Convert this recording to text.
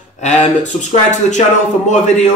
Subscribe to the channel for more videos.